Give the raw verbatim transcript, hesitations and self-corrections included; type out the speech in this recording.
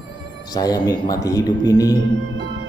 Saya menikmati hidup ini.